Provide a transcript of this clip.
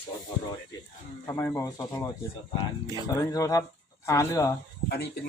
สทร7 ทำไมบอกสทร7 สถานี สถานีโทรทัศน์ทหารเรือเหรอ อันนี้เป็น